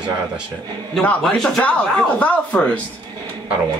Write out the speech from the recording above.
I have that shit. No, nah, get the valve. Get the valve first. I don't want.